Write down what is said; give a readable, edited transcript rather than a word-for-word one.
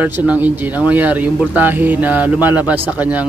Ng engine, ang mangyari, yung voltahe na lumalabas sa kanyang